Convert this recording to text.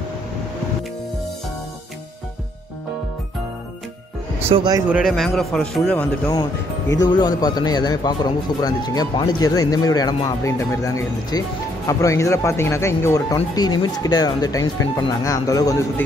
So guys, ஒரே mangrove forest உள்ளே வந்துட்டோம். இது உள்ளே வந்து பார்த்தோன்னா எல்லாமே பார்க்க ரொம்ப சூப்பராக இருந்துச்சுங்க. பாண்டிச்சேரி தான் இந்த மாதிரி ஒரு இடமா அப்படின்ற மாதிரி தாங்க இருந்துச்சு. அப்புறம் இதில் பார்த்தீங்கன்னாக்கா இங்கே ஒரு 20 நிமிட்ஸ் கிட்ட வந்து டைம் ஸ்பெண்ட் பண்ணாங்க. அந்த அளவுக்கு வந்து சுற்றி.